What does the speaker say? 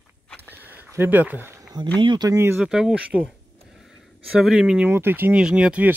Ребята, гниют они из-за того, что со временем вот эти нижние отверстия.